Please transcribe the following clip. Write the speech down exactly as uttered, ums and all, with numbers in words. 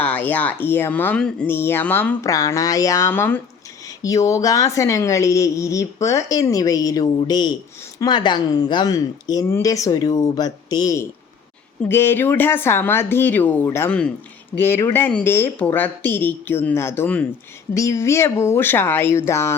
യമം, നിയമം, പ്രാണായാമം, യോഗാസനങ്ങളിലെ ഇരിപ്പ് എന്നിവയിലൂടെ മദംഗം എന്റെ സ്വരൂപത്തെ, ഗരുഡസമധിരൂഢം ഗരുഡന്റെ പുറത്തിരിക്കുന്നതും, ദിവ്യഭൂഷായുധാ.